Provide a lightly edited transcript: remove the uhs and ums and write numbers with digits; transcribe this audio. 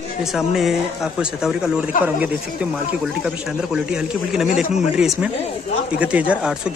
ये सामने आपको शतावरी का लोड दिख पा रहे होंगे, देख सकते हो माल की क्वालिटी काफ़ी शानदार क्वालिटी, हल्की फुल्की नमी देखने को मिल रही है इसमें। 31,800।